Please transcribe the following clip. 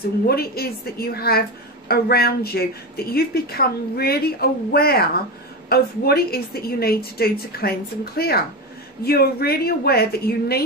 And what it is that you have around you, that you've become really aware of what it is that you need to do to cleanse and clear. You're really aware that you need